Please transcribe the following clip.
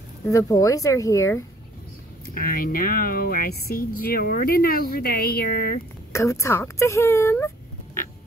The boys are here. I know. I see Jordan over there. Go talk to him.